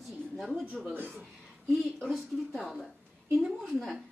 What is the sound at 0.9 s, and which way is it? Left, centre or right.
Speech, right.